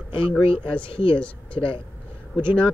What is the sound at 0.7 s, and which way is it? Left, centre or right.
Speech, centre.